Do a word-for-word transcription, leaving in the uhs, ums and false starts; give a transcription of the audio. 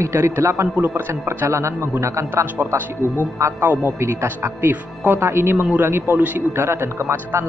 Dari delapan puluh persen perjalanan menggunakan transportasi umum atau mobilitas aktif. Kota ini mengurangi polusi udara dan kemacetan.